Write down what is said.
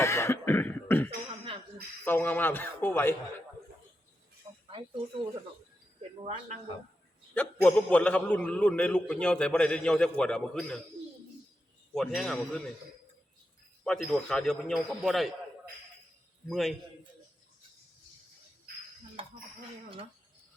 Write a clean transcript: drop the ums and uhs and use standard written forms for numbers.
เซาหำหาม เศร้างามๆบ่ไหว ไปสู้ๆสนุกเห็นเมื่อวานนั่งเบิ่ง ยักปวดบ่ปวดแล้วครับ รุ่นได้ลุกไปเหี่ยวใส่บ่ได้ได้เหี่ยวใส่ขวดอ่ะเมื่อคืนเนี่ยปวดแห้งอ่ะเมื่อคืนนี่ว่าจะโดดขาเดียวไปเหี่ยวก็บ่ได้ เมื่อย นั่นแหละเขาก็เท่าเนาะ